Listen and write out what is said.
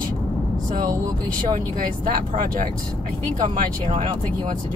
So we'll be showing you guys that project, I think, on my channel. I don't think he wants to do